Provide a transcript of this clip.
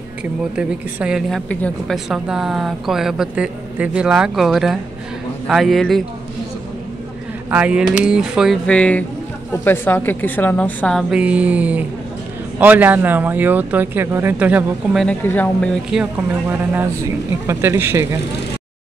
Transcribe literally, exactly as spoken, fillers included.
Que mo teve que sair ali rapidinho, que o pessoal da Coelba te, teve lá agora. Aí ele, aí ele foi ver o pessoal que aqui se ela não sabe olhar não. Aí eu tô aqui agora, então já vou comendo aqui já o meu aqui, ó, comer o guaranazinho, enquanto ele chega.